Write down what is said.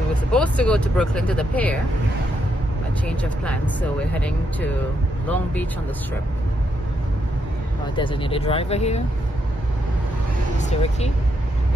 We were supposed to go to Brooklyn to the pier, a change of plans, so we're heading to Long Beach on the Strip. Our designated driver here, Mr. Ricky.